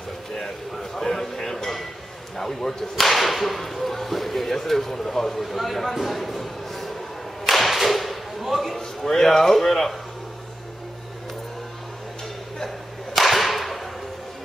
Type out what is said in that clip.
But they have hamburger. Nah, we worked yesterday. Yeah, yesterday was one of the hardest workouts we had. Square it up, square it up.